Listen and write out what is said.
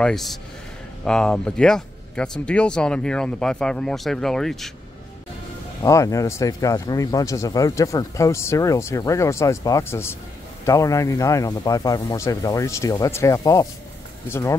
Price. But yeah, got some deals on them here on the buy five or more, save a dollar each. Oh, I noticed they've got many bunches of different Post cereals here, regular size boxes, $1.99 on the buy five or more, save a dollar each deal. That's half off. These are normally